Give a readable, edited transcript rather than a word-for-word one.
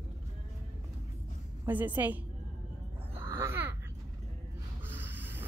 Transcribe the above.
What does it say?